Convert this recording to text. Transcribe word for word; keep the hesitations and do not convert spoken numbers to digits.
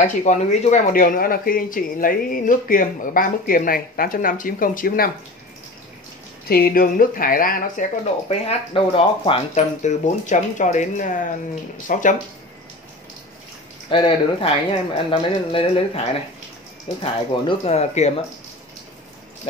Anh chị còn lưu ý giúp em một điều nữa là khi anh chị lấy nước kiềm ở ba mức kiềm này, tám chấm năm, chín không, chín năm, thì đường nước thải ra nó sẽ có độ pH đâu đó khoảng tầm từ bốn chấm cho đến sáu chấm. Đây là đường nước thải nhé, em đang lấy, lấy, lấy nước thải này, nước thải của nước kiềm á.